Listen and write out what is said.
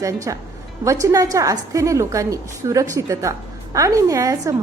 वचनाच्या आस्थेने लोकांनी सुरक्षितता आणि न्यायाचं.